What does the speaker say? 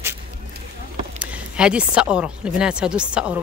هذه 6 اورو البنات، هادو 6 اورو.